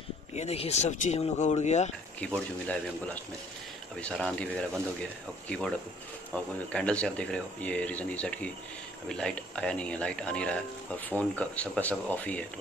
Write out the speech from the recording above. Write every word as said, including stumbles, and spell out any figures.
ये देखिए सब चीज़ हम लोग का उड़ गया। कीबोर्ड जो मिला है अभी हमको लास्ट में, अभी सारा आंधी वगैरह बंद हो गया है। और कीबोर्ड अब और कैंडल से आप देख रहे हो, ये रीज़न is कि अभी लाइट आया नहीं है, लाइट आ नहीं रहा है और फ़ोन का सबका सब ऑफ ही है। तो।